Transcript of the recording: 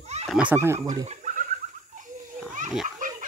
Tak masam sangat buah dia. Banyak.